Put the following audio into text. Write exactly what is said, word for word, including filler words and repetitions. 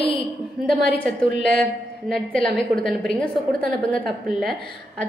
இந்த மாதிரி சத்துள்ள நட்ஸ் எல்லாமே கொடுத்து அனுப்புகிறீங்க. ஸோ கொடுத்து அனுப்புங்க, தப்பு இல்லை. அது.